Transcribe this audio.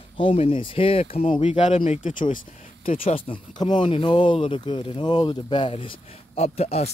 Home in his here. Come on, we got to make the choice to trust him. Come on, in all of the good and all of the bad, it's up to us.